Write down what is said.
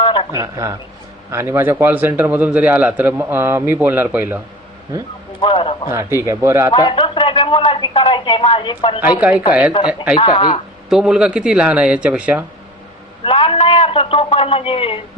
हां, आणि माझ्या कॉल सेंटरमधून जरी आला तर मी बोलणार पहिलं. हं? बरं. हां, ठीक आहे. बरं, आता माझ्या दुसऱ्या बी मुलाची करायची आहे माझी पण. ऐका ऐका ऐका. हा. तो मुलगा किती लहान आहे याच्यापेक्षा? लहान नाही आता तो पण, म्हणजे.